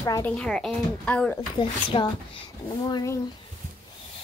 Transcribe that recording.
Riding her in out of the stall in the morning.